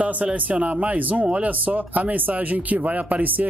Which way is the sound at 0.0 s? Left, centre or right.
Right.